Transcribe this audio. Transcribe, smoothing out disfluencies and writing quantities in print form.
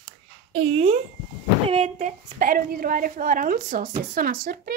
E ovviamente spero di trovare Flora, non so se sono a sorpresa.